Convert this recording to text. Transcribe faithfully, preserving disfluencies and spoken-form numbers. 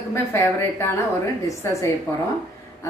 எல்லாருக்குமே ஃபேவரேட்டான ஒரு டிஷ் தான் செய்ய போகிறோம்.